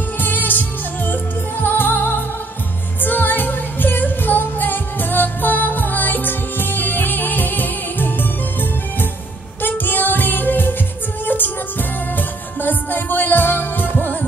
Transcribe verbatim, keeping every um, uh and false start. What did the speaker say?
一生中最幸福的代志，对著你怎样这苦，目屎袂流。